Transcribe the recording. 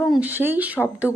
এবং সেই শব্দ।